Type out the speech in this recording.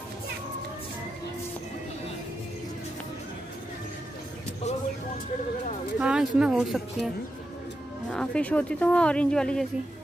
हाँ इसमें हो सकती है। हाँ फिश होती तो वहाँ ऑरेंज वाली जैसी।